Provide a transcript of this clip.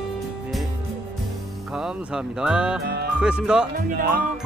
네, 감사합니다. 수고했습니다. 감사합니다.